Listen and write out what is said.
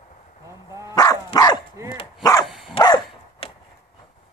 Come by. Here.